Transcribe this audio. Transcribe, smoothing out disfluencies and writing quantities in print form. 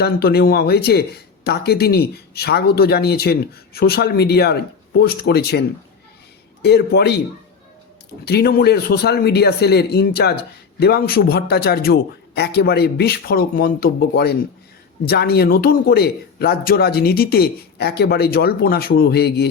সিদ্ধান্ত নেওয়া হয়েছে তাকে তিনি স্বাগত জানিয়েছেন, সোশ্যাল মিডিয়ার পোস্ট করেছেন। এরপরই তৃণমূলের সোশ্যাল মিডিয়া সেলের ইনচার্জ দেবাংশু ভট্টাচার্য একেবারে বিস্ফোরক মন্তব্য করেন, জানিয়ে নতুন করে রাজ্য রাজনীতিতে একেবারে জল্পনা শুরু হয়ে গিয়েছে।